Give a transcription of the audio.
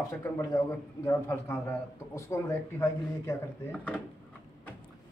आप चक्कर में पड़ जाओगे ग्राउंड फॉल्ट कहाँ रहा है, तो उसको हम रेक्टिफाई के लिए क्या करते हैं।